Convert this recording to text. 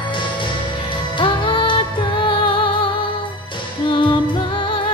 Ada.